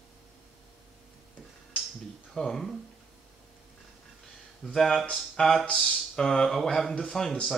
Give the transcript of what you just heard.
Become that at, oh, I haven't defined the size.